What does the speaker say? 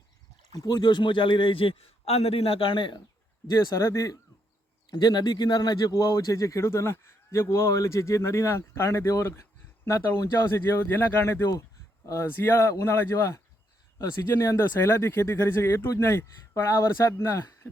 પૂરજોશમાં ચાલી રહી છે. આ નદીના કારણે જે સરહદી જે નદી કિનારાના જે કૂવાઓ છે, જે ખેડૂતોના જે કૂવાઓ આવેલા છે, જે નદીના કારણે તેઓના તળ ઊંચા હશે, જેના કારણે તેઓ શિયાળા ઉનાળા જેવા સિઝનની અંદર સહેલાઈથી ખેતી કરી શકે. એટલું જ નહીં પણ આ વરસાદના